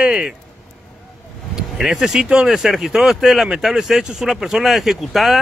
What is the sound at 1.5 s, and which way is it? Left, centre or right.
Speech, centre.